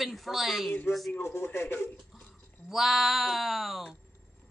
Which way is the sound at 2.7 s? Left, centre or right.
Centre.